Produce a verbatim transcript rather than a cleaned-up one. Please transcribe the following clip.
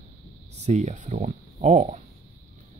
C från A.